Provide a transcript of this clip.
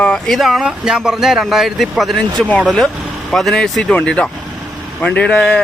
ഇതാണ് ഞാൻ പറഞ്ഞ 2015 മോഡല് 17 സീറ്റ് വണ്ടി കേട്ടോ. വണ്ടിയുടെ